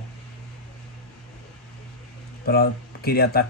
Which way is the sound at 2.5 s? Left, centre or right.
Left.